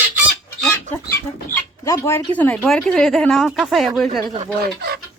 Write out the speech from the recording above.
যা, বয়ের কিছু নাই, বয়ের কিছু। দেখেন আমার কাঁচাইয়া বসে রয়েছে বয়।